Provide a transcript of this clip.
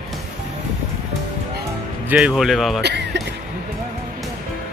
जय भोले बाबा की।